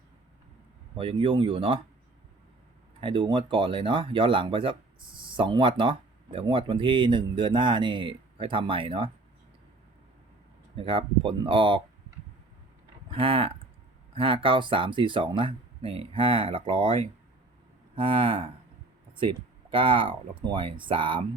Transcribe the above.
พอยุ่งๆอยู่เนาะ ให้ดูงวดก่อนเลยเนาะย้อนหลังไปสัก2งวดเนาะเดี๋ยวงวดวันที่1เดือนหน้านี่ค่อยทำใหม่เนาะ นะครับ ผลออก 5 5 9 3 4 2นะนี่5หลักร้อย5หลัก10 9หลักหน่วย3